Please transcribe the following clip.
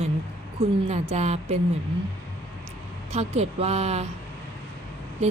อนคุณอาจจะเป็นเหมือน ถ้าเกิดว่า